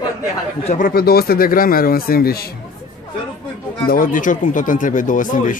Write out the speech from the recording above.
Deci aproape 200 de grame are un sandwich. Dar deci oricum tot îmi trebuie două sandwich.